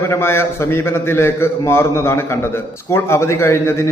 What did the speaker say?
പരമായ സമീപനത്തിലേക്ക് മാറുന്നതാണ് കണ്ടത്. സ്കൂൾ അവധി കഴിഞ്ഞതിന്.